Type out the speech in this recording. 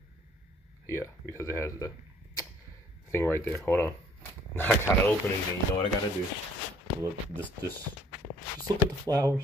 Yeah, because it has the thing right there. Hold on. I gotta open it again. You know what I gotta do? Look, just look at the flowers.